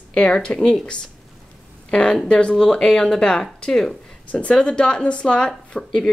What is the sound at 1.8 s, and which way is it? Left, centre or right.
Speech, centre.